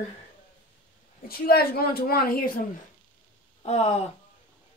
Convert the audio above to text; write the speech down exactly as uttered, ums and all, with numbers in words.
That you guys are going to want to hear some, uh,